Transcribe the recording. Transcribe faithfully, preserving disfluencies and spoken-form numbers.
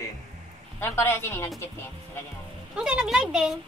Pero parehas yun eh, nag-chat din. Sila din. Hindi, nag-live din.